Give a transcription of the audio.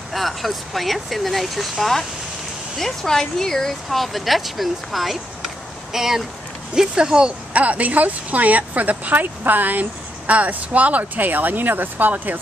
Host plants in the Nature Spot. This right here is called the Dutchman's pipe, and it's the host plant for the pipevine swallowtail. And you know the swallowtails.